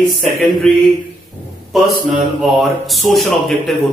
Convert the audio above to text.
Secondary, personal और social objective.